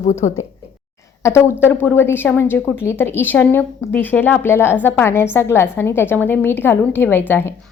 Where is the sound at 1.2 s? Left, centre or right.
Left.